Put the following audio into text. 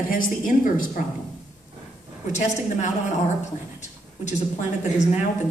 Has the inverse problem. We're testing them out on our planet, which is a planet that has now been